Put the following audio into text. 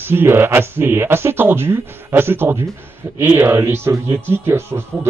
Assez tendu, et les soviétiques se sont